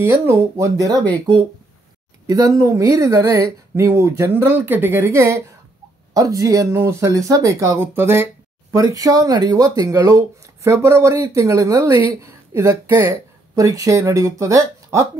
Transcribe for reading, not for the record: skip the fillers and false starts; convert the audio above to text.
ಯನ್ನು ಹೊಂದಿರಬೇಕು. ಇದನ್ನು ಮೀರಿದರೆ ನೀವು ಜನರಲ್ ಕೆಟಗರಿಗೆ ಅರ್ಜಿಯನ್ನು ಸಲ್ಲಿಸಬೇಕಾಗುತ್ತದೆ. ಪರೀಕ್ಷಾ ನಡೆಯುವ ತಿಂಗಳು ಫೆಬ್ರವರಿ ತಿಂಗಳಿನಲ್ಲಿ ಇದಕ್ಕೆ ಪರೀಕ್ಷೆ ನಡೆಯುತ್ತದೆ.